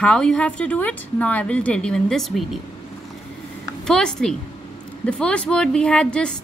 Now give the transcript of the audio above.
How you have to do it? Now I will tell you in this video. Firstly, the first word we had just